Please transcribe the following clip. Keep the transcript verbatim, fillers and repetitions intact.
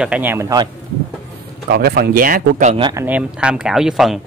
Cho cả nhà mình thôi. Còn cái phần giá của cần á, anh em tham khảo với phần.